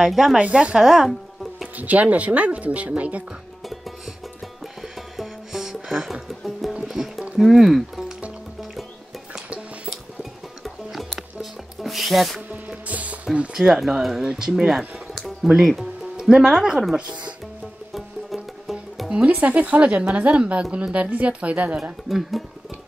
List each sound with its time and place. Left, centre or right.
0.0 s speech: centre
0.4 s speech: right
0.7 s music: centre
1.8 s speech: right
4.8 s music: centre
7.3 s speech: centre
9.3 s music: centre
10.6 s music: centre
12.4 s music: right
13.6 s speech: centre
17.0 s speech: right
17.9 s music: centre
19.0 s speech: right